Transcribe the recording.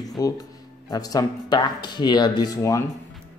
Have some pack here, this one.